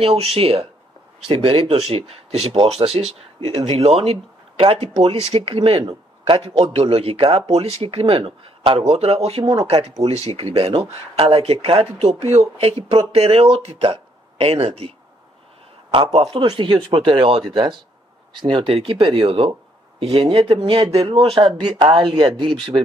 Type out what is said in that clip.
Ουσία. Στην περίπτωση της υπόστασης δηλώνει κάτι πολύ συγκεκριμένο, κάτι οντολογικά πολύ συγκεκριμένο. Αργότερα όχι μόνο κάτι πολύ συγκεκριμένο, αλλά και κάτι το οποίο έχει προτεραιότητα έναντι. Από αυτό το στοιχείο της προτεραιότητας, στην νεωτερική περίοδο, γεννιέται μια εντελώς άλλη αντίληψη.